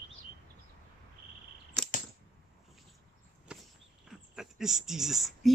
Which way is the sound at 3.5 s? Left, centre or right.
Centre.